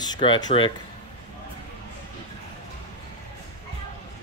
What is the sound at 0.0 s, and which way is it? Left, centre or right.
Speech, centre.